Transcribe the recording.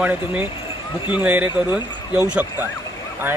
तुम्ही बुकिंग वगैरे करून येऊ शकता.